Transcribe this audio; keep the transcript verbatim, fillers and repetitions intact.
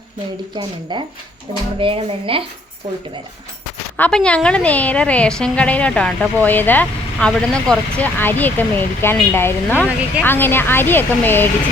മേടിക്കാനുണ്ട്. അപ്പോൾ ഞങ്ങൾ വേഗം തന്നെ പോയിട്ട് വരാം. അപ്പം ഞങ്ങൾ നേരെ റേഷൻ കടയിലോട്ടാണ് കേട്ടോ പോയത്. അവിടുന്ന് കുറച്ച് അരിയൊക്കെ മേടിക്കാനുണ്ടായിരുന്നു. അങ്ങനെ അരിയൊക്കെ മേടിച്ച്.